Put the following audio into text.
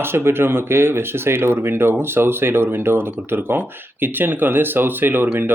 Master பெட்ரூமுக்கு west சைடில் ஒரு விண்டோவும் south சைடில் ஒரு விண்டோ வந்து கொடுத்துருக்கோம். கிச்சனுக்கு வந்து சவுத் சைடில் ஒரு விண்டோ.